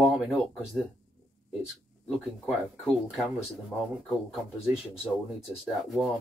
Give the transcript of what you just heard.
Warming up, because it's looking quite a cool canvas at the moment, cool composition, so we need to start warming.